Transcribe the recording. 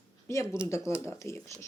Я буду докладати, якщо.